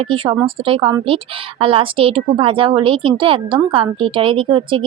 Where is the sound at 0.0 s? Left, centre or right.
Right.